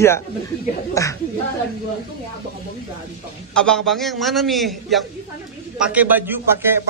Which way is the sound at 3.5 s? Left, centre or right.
Centre.